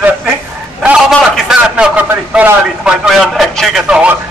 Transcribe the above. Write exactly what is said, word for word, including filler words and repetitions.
Fizetni. De ha valaki szeretne, akkor pedig talál itt majd olyan egységet, ahol.